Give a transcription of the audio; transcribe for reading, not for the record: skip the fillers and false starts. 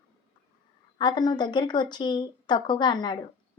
అతను దగ్గరికి వచ్చి తక్కువగా అన్నాడు.